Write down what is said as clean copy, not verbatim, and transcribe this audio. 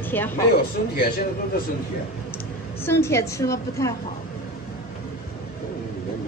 铁好。没有生铁，现在都是生铁。生铁吃了不太好。